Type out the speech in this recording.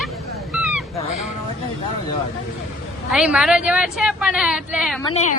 અહીં મારો જેવા છે પણ એટલે મને.